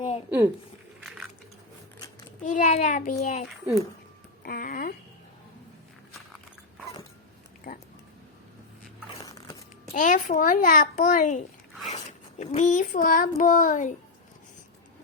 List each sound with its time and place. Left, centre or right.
0.3 s speech: centre
1.0 s a sound: centre
2.4 s a child's voice: left
4.4 s speech: left
7.7 s a child's voice: left
9.2 s biting: centre
9.9 s a child's voice: left